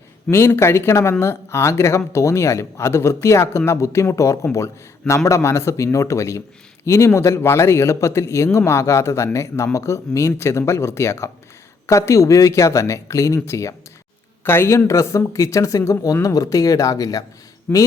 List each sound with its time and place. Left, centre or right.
0.3 s speech: left
17.7 s speech: left